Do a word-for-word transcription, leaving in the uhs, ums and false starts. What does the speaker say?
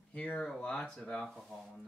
Here, lots of alcohol in